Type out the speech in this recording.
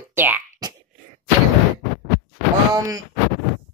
That. Anyway.